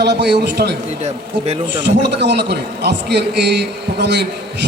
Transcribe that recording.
এই অনুষ্ঠানের সফলতা কামনা করে আজকের এই প্রোগ্রামের।